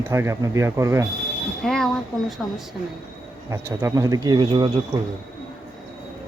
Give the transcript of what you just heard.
থাকে, আপনি বিয়ে করবেন? হ্যাঁ, আমার কোনো সমস্যা নাই। আচ্ছা, তো আপনার সাথে কীভাবে যোগাযোগ করবে?